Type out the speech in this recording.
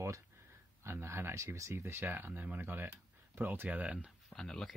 And I hadn't actually received this yet, and then when I got it, put it all together, and look.